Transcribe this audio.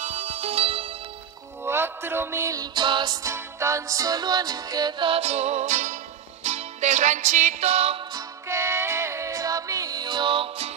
Cuatro milpas tan solo han quedado del ranchito que era mío.